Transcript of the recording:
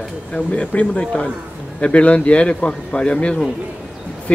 É primo da Itália. É Berlandieri e Corre Pari, é mesmo.